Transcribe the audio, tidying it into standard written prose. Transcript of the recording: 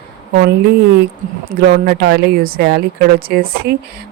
Only ground nut ఆయిలే use చేయాలి. ఇక్కడ వచ్చేసి.